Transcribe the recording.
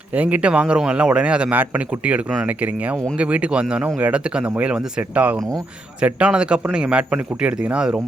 என்கிட்ட வாங்குறவங்க எல்லாம் உடனே அதை மேட் பண்ணி குட்டி எடுக்கணும்னு நினைக்கிறீங்க. உங்கள் வீட்டுக்கு வந்தோன்னே உங்கள் இடத்துக்கு அந்த முயல் வந்து செட் ஆகணும். செட் ஆனதுக்கப்புறம் நீங்கள் மேட் பண்ணி குட்டி எடுத்தீங்கன்னா அது ரொம்ப